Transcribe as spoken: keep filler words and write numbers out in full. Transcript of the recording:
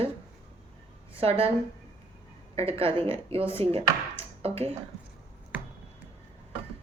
Sudden எடுக்காதீங்க, யோசிங்க. Okay.